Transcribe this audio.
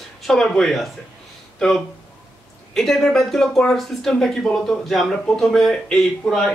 সবার বইয়ে আছে। তো এই টাইপের ম্যাথগুলো করার সিস্টেমটা কি বলতো, যে আমরা প্রথমে এই পুরো